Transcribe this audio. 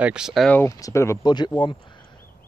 XL. It's a bit of a budget one.